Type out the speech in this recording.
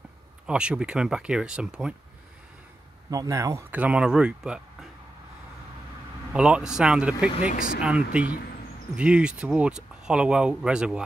I shall be coming back here at some point. Not now, because I'm on a route, but I like the sound of the picnics and the views towards Hollowell Reservoir.